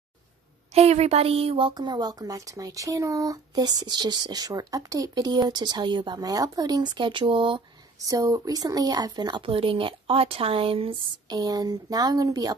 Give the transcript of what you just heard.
Hey everybody, welcome or welcome back to my channel. This is just a short update video to tell you about my uploading schedule. So recently I've been uploading at odd times, and now I'm going to be